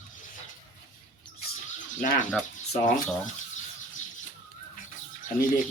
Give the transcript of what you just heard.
ล่าง ดับ สอง สอง อันนี้เลข